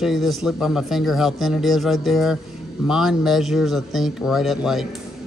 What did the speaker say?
Show you this, look by my finger how thin it is right there. Mine measures, I think, right at like